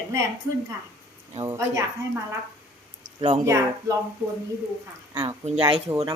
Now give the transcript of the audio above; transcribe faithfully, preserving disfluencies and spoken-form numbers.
ข็งแรงขึ้นค่ะ โอเค ก็อยากให้มารับ ลองดู อยากลองตัวนี้ดูค่ะ อ่าคุณยายโชว์น้ำ